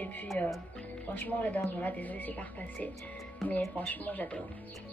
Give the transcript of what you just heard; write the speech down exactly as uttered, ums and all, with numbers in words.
Et puis euh, franchement j'adore. Voilà, désolé, c'est pas repassé, mais franchement j'adore.